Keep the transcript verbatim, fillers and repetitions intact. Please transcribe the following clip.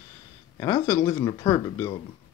And I live in an apartment building.